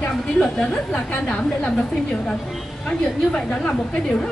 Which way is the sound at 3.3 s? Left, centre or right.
Centre.